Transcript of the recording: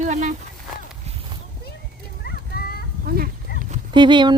ดือนนะ เอาเนี่ย พี่ๆมัน